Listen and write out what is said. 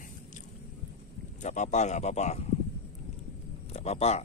Nggak apa-apa, nggak apa-apa. Nggak apa-apa.